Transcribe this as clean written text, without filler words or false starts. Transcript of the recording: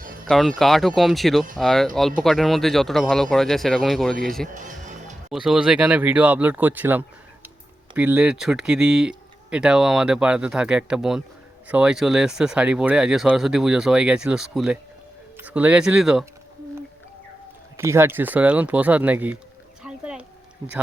কারণ কাঠও কম ছিল, আর অল্প কাঠের মধ্যে যতটা ভালো করা যায় সেরকমই করে দিয়েছি। বসে বসে এখানে ভিডিও আপলোড করছিলাম। পিল্লের ছুটকি দি, এটাও আমাদের পাড়াতে থাকে একটা বোন, সবাই চলে এসছে শাড়ি পরে। আজকে সরস্বতী পুজো, সবাই গেছিলো স্কুলে। স্কুলে গেছিলি তো? কী খাচ্ছিস তোরা এখন, প্রসাদ নাকি?